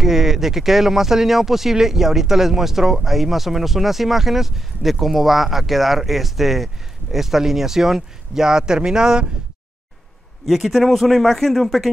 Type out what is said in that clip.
De que quede lo más alineado posible, y ahorita les muestro ahí más o menos unas imágenes de cómo va a quedar esta alineación ya terminada. Y aquí tenemos una imagen de un pequeño